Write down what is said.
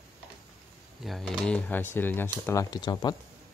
Ya, ini hasilnya setelah dicopot.